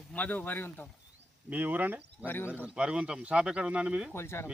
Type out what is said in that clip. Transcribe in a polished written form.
మధు వరిగుంతం. మీ ఊరండి? వరిగుంతం. వరిగుంతం. షాప్ ఎక్కడ ఉందండి మీది? కొల్చారం.